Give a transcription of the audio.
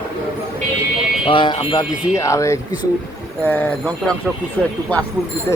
আমরা দিছি। আর কিছু যন্ত্রাংশ কিছু একটু পাসপোর্ট দিছে।